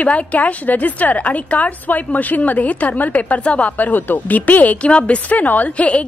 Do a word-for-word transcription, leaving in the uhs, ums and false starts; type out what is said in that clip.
शिवाय cash register आणि card swipe machine मध्येही थर्मल पेपरचा वापर होतो. बीपीए किंवा बिस्फेनॉल हे एक.